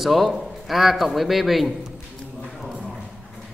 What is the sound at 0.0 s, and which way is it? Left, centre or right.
A man's voice, centre.